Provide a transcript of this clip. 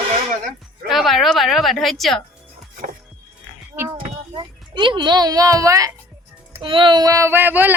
ৰ'বা ৰ'বা ৰ'বা, ধৈৰ্য। ই মই ব'লা।